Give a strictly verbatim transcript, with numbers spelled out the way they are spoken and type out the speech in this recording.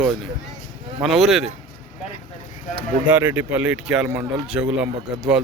మన ఊరేది? బుడ్డారెడ్డిపల్లి, ఇటిక్యాల మండల్, జోగులాంబ గద్వాల్.